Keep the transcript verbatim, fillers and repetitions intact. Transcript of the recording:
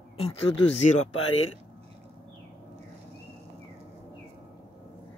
Introduzir o aparelho.